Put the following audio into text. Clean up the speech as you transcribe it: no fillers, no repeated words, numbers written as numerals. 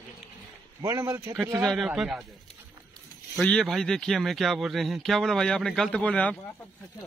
बोलने मतलब कच्चे जा रहे ऊपर। तो ये भाई देखिए हमें क्या बोल रहे हैं। क्या बोला भाई आपने? गलत बोल रहे हैं आप।